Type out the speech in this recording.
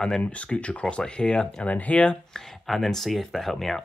And then scooch across like here and then here, and then see if that helped me out.